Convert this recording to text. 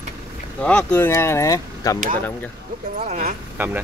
Đó, cưa ngang nè. Cầm cái tao đóng cho. Rút trong đó là hả? Cầm nè.